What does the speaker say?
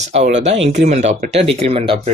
அவ்வளோதான் increment operator, decrement operator.